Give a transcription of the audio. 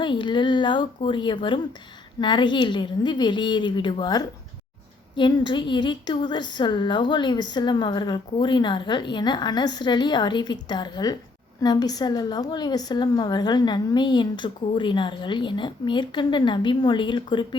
இல்லல்லாஹ் கூறியவரும் நரகிலிருந்து வெளியேறிவிடுவார் என்று இறைத்தூதர் ஸல்லல்லாஹு அலைஹி வஸல்லம் அவர்கள் கூறினார்கள் என அனஸ் ரலி அறிவித்தார்கள். நபி ஸல்லல்லாஹு அலைஹி வஸல்லம் அவர்கள் நன்மை என்று கூறினார்கள் என மேற்கண்ட நபிமொழியில்.